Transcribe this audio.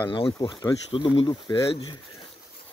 Canal importante, todo mundo pede.